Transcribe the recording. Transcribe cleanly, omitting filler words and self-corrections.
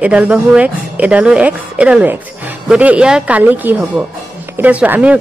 এডাল বাহু এক্স, এডালো এক্স, এডালো এক্স। গতিকে ইয়াৰ কালি কি হ'ব? এতিয়া চোৱা, আমি।